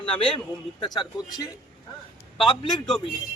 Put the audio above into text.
নামে মিথ্যাচার করছে পাবলিক ডোমিনে।